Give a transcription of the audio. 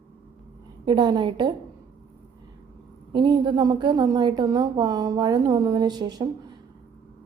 ഇടാനായിട്ട്. ഇനി ഇത് നമുക്ക് നന്നായിട്ടൊന്ന് വഴന്നു വന്നതിന് ശേഷം.